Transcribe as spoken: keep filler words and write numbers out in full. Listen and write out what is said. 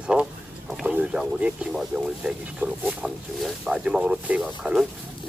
권율 장군이 기마병을 대기시켜놓고 밤중에 마지막으로 퇴각하는.